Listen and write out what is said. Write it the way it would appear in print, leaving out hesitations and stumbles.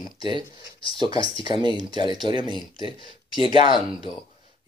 Stocasticamente, aleatoriamente, piegando.